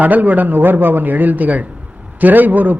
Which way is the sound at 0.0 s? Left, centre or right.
Right.